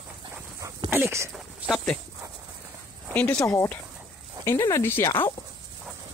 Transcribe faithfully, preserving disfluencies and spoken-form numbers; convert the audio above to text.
Alex, stop det. Ikke så hårdt. Ikke når de siger af.